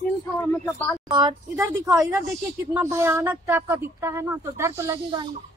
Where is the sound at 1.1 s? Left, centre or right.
Centre.